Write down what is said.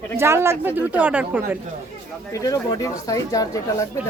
যার লাগবে দ্রুত অর্ডার করবেন। এটারও বডির সাইজ যার যেটা লাগবে।